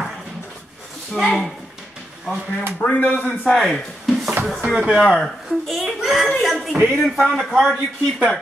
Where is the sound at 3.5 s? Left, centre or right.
Centre.